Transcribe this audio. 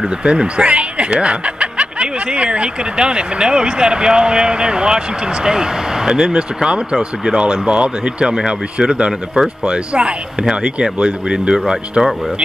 To defend himself. Right. Yeah. If he was here, he could have done it, but no, he's got to be all the way over there in Washington State. And then Mr. Comatose would get all involved, and he'd tell me how we should have done it in the first place. Right. And how he can't believe that we didn't do it right to start with.